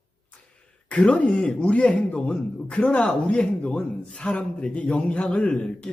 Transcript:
그러나 우리의 행동은 사람들에게 영향을